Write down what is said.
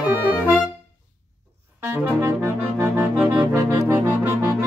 (no speech)